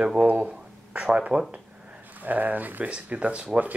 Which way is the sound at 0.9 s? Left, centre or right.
Right.